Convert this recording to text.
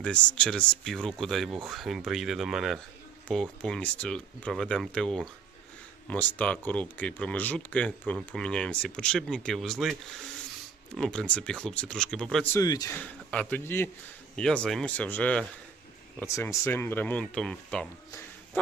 Десь через півроку, дай Бог, він приїде до мене, повністю проведемо ТО моста, коробки і промежутки, поміняємо всі подшипники, вузли. Ну, в принципі, хлопці трошки попрацюють, а тоді я займуся вже оцим всім ремонтом там.